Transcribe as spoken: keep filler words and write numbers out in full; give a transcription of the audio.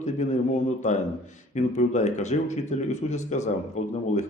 Тобі невимовну тайну. Він відповідає: кажи, учителю. Ісус і сказав: одному.